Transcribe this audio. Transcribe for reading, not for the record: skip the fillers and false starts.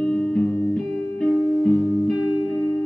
(no speech)